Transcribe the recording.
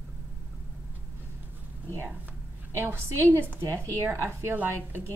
Yeah. And seeing this death here, I feel like, again,